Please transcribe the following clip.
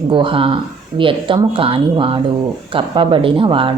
గుహ, వ్యక్తము కానివాడు, కప్పబడినవాడు.